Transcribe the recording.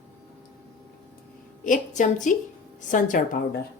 1 ચમચી સંચળ પાવડર.